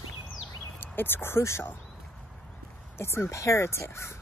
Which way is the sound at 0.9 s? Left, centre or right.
Left.